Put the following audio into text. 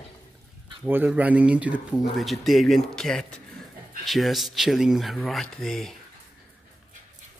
Water running into the pool, vegetarian cat just chilling right there.